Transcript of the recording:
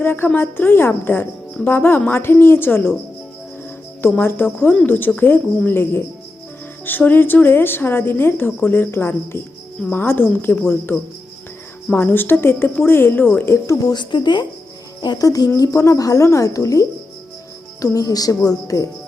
রাখা মাত্রই আবদার, বাবা মাঠে নিয়ে চলো। তোমার তখন দু চোখে ঘুম লেগে, শরীর জুড়ে সারাদিনের ধকলের ক্লান্তি। মা ধমকে বলতো, মানুষটা তেতে পুড়ে এলো, একটু বসতে দে, এত ধিঙ্গিপনা ভালো নয় তুলি। তুমি হেসে বলতে,